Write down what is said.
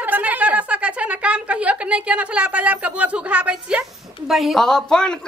तऽ नहि कर सकै छै ने काम, कहियो के नहि केना छलै तऽ आबि के बोझ उघाबै छियै। बहिन अपन।